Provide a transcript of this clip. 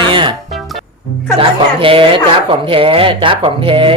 เนี่ย จับของแท้จับของแท้จับของแท้